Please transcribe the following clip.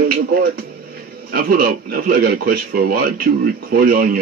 Record. I feel like I got a question for. Why don't you record it on your